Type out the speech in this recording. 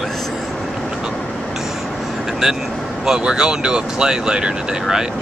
with. I don't know. And then, what, we're going to a play later today, right?